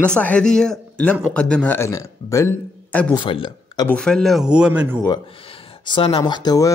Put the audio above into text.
النصائح هذه لم أقدمها أنا، بل أبو فلة. أبو فلة هو من هو؟ صانع محتوى.